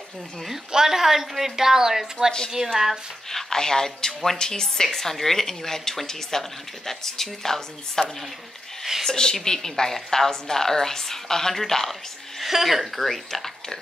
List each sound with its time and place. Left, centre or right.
0.7 s a woman's voice: centre
3.3 s a woman's voice: centre
9.1 s a woman's voice: left
12.4 s speech: centre
13.0 s speech: centre